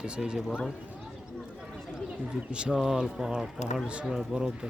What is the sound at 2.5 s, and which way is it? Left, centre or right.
Speech, centre.